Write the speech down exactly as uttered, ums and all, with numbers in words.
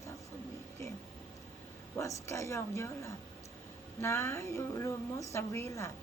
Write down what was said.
ถ้าคนนี้เก่ง วัสกายองเยอะล่ะ นะยูรูมุสวีล่ะ.